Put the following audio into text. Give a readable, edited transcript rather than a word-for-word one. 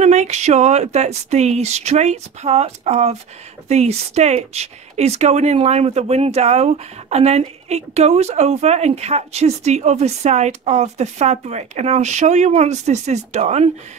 To make sure that the straight part of the stitch is going in line with the window, and then it goes over and catches the other side of the fabric. And I'll show you once this is done.